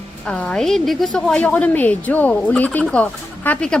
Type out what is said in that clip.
Ay, hindi gusto ko. Ayoko na medyo. Ulitin ko. Happy ka.